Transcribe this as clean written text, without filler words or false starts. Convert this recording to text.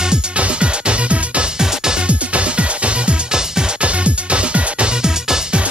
(no speech)